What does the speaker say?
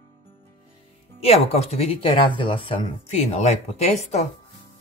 I evo, kao što vidite, razvila sam fino, lepo testo.